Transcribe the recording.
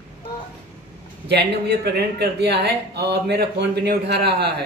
जैन ने मुझे प्रेग्नेंट कर दिया है और अब मेरा फोन भी नहीं उठा रहा है।